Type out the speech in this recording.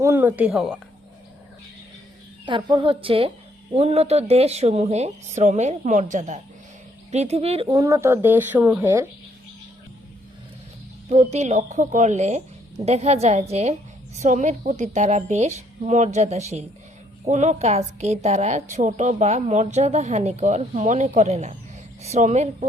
উন্নতি হওয়া। তারপর হচ্ছে উন্নত দেশসমূহে শ্রমের মর্যাদা। পৃথিবীর উন্নত দেশসমূহের প্রতি লক্ষ্য করলে দেখা যায় যে শ্রমের প্রতি তারা বেশ মর্যাদাশীল। কোনো কাজকে তারা ছোট বা মর্যাদা হানিকর মনে করে না। শ্রমের।